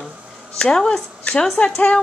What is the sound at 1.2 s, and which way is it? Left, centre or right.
Speech, left.